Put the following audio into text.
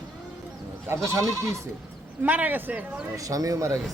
আপনার স্বামীর কি হয়েছে? মারা গেছে। স্বামীও মারা গেছে।